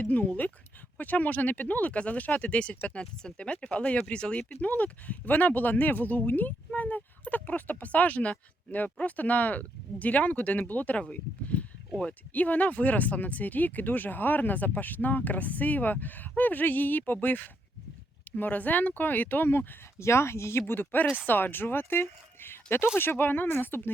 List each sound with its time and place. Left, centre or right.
0.0 s speech: left
20.0 s speech: left